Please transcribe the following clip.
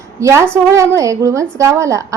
या सोहळ्यामुळे गुळवंच गावाला.